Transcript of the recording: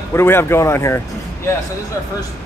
What do we have going on here? Yeah, so this is our first